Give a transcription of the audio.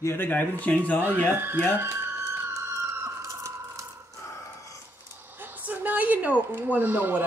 Yeah, the guy with the chainsaw, yeah. So now you want to know what